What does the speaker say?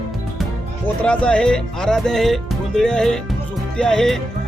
पोतराज आहे, आराधे आहे, गोंधळी आहे, जुगती आहे.